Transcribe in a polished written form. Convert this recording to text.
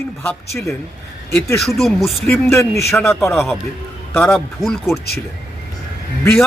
ভাবছিলেন এতে শুধু মুসলিমদের নিশানা করা হবে, তারা ভুল করছিলেন। বিহার।